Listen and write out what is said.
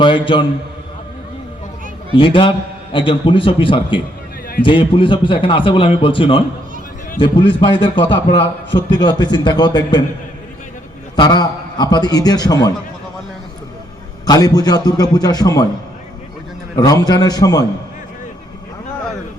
কয়েকজন লিডার, একজন পুলিশ অফিসারকে, যে পুলিশ অফিসার এখানে আছে বলে আমি বলছি নয়, যে পুলিশ বাহিনীদের কথা আপনারা সত্যি কথা চিন্তা করে দেখবেন, তারা আপনাদের ঈদের সময়, কালী পূজা, দুর্গা পূজার সময়, রমজানের সময়।